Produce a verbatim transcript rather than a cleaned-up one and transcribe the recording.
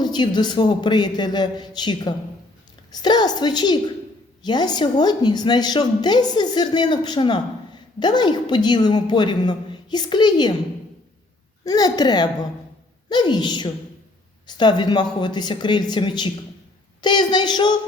Полетів до свого приятеля Чіка. Здравствуй, Чік! Я сьогодні знайшов десять зернинок пшона. Давай їх поділимо порівну і склюємо. Не треба. Навіщо? Став відмахуватися крильцями Чік. Ти знайшов?